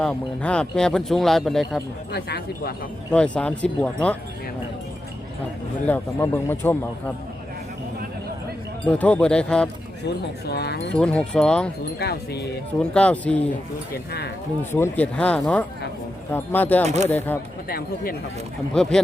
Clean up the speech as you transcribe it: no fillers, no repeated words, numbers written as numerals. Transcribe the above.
95,000แม่เพิ่นสูงหลายปานใดครับ 130บวกครับ 130บวกเนาะ แม่นครับ ครับเห็นแล้วก็มาเบิ่งมาชมเอาครับเบอร์โทรเบอร์ใดครับ 062 062 094 094 1075 1075เนาะ ครับผม ครับมาแต่อำเภอใดครับ มาแต่อำเภอเพี้ยนครับผม อำเภอเพียน